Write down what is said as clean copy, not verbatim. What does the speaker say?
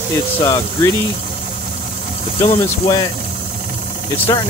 It's gritty. The filament's wet. It's starting